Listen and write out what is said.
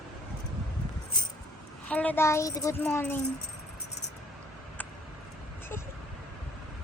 Hello Dai, good morning.